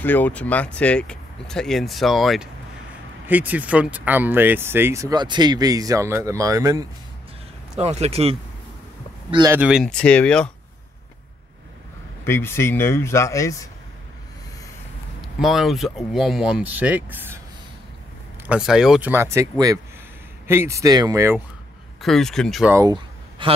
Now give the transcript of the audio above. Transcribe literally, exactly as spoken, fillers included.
Automatic. I'll take you inside. Heated front and rear seats. I've got a T Vs on at the moment. Nice little leather interior. B B C News, that is. Miles one one six. I say automatic with heated steering wheel, cruise control,